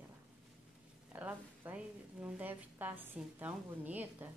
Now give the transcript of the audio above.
Ela não deve estar assim tão bonita.